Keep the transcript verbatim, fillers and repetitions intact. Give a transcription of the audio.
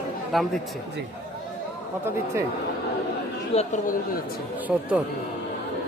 দাম দিচ্ছে? জি। কত দিচ্ছে? চুয়াত্তর পর্যন্ত যাচ্ছে। সত্তর।